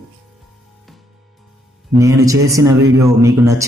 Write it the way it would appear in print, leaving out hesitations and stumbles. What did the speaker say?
నేను చేసిన వీడియో మీకు నచ్చి